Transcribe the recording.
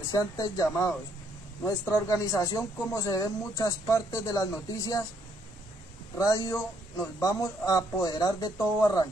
Comerciantes llamados. Nuestra organización, como se ve en muchas partes de las noticias, radio, nos vamos a apoderar de todo Barranquilla.